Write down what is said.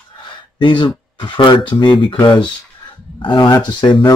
These are preferred to me because I don't have to say